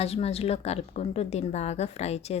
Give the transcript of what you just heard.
మధ్య మధ్యలో కలుపుకుంటూ దీన్ని బాగా ఫ్రై.